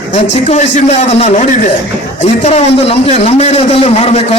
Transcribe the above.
ನಾನು ಚಿಕ್ಕ ವಯಸ್ಸಿಂದ ಅದನ್ನ ನೋಡಿದ್ದೆ. ಈ ತರ ಒಂದು ನಮ್ಗೆ ನಮ್ಮ ಏರಿಯಾದಲ್ಲಿ ಮಾಡಬೇಕು.